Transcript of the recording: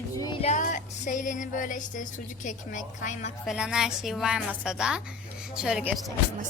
Sucuğuyla şeylerini böyle işte sucuk ekmek, kaymak falan her şey var masada. Şöyle göstereyim.